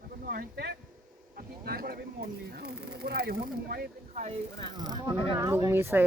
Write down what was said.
ลุงมีแส